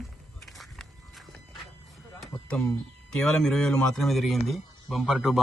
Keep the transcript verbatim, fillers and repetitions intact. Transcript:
మొత్తం కేవలం ఇరవై వేలు మాత్రమే తిరిగింది. Bumper to.